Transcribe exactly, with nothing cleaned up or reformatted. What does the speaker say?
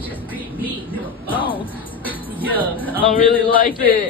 Oh, yeah, I really like it.